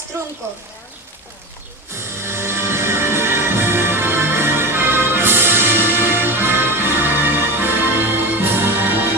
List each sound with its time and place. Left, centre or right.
0.1 s speech: right
1.9 s music: right